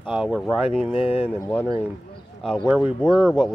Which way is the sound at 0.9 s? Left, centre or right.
Left.